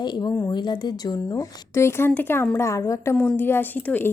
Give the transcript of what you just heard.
এবং মহিলাদের জন্য। তো এখান থেকে আমরা আরও একটা মন্দিরে আসি। তো এই।